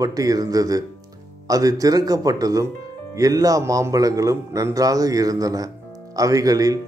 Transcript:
இருந்தது. அது திறக்கப்பட்டதும் எல்லா மாம்பழங்களும் நன்றாக இருந்தன. அவைகளில்.